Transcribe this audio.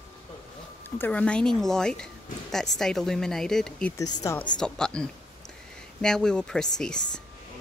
The remaining light that stayed illuminated is the start stop button. Now we will press this.